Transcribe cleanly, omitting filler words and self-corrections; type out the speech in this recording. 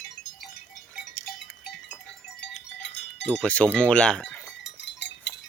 ลูกผสมมูล่า